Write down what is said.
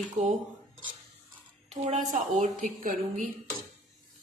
को थोड़ा सा और थिक करूंगी।